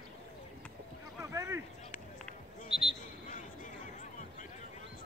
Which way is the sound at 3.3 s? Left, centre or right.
Left.